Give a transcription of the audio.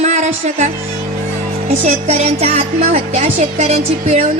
महाराष्ट्र का शेतकऱ्यांच्या आत्महत्या, शेतकऱ्यांची पिळवणूक.